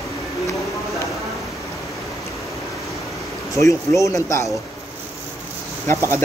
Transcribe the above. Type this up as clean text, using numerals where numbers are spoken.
So yung flow ng tao, napakadali.